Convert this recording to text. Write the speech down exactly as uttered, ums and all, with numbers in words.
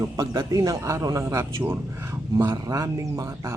Pagdating ng araw ng rapture, maraming mga tao.